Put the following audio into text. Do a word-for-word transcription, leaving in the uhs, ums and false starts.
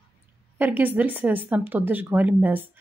Argaz d lsas, tameṭṭut d ajgu alemmas.